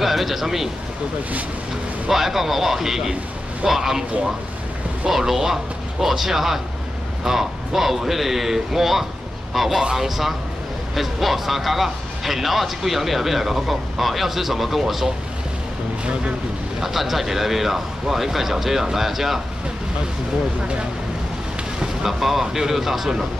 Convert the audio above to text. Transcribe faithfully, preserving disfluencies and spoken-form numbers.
来欲食啥物？我来讲哦，我有虾仁，我有红盘，我有螺仔，我有赤海，吼，我有彼个碗仔，吼，我有红衫，我有三角仔，现捞仔，这几样你也欲来共我讲，吼，要吃什么跟我说。啊，等再起来卖啦，我来介绍这啦，来啊，遮啦，六包啊，六六大顺啦。